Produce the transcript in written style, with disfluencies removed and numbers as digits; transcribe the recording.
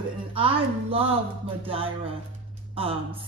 And I love Madeira.